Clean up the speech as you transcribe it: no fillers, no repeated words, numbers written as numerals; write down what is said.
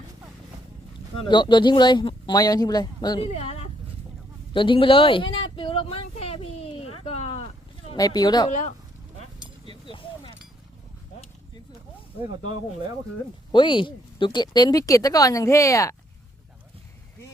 โยนทิ้งไปเลยมาโยนทิ้งไปเลยมัน ที่เหลือล่ะ โยนทิ้งไปเลย ไม่น่าปิวหรอกมั้งแค่พี่ก็ ไม่ปิวแล้ว แล้ว เฮ้ยขอจอยผมแล้วเมื่อคืน หุ้ยดูเต็นท์พี่กิตซะก่อนอย่างเท่อะ